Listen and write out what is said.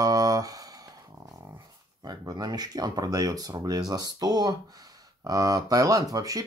Как бы на мешке он продается рублей за 100. Таиланд вообще.